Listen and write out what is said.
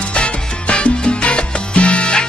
(no speech)